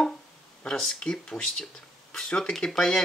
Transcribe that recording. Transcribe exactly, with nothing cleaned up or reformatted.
Ростки пустит. Все-таки появится.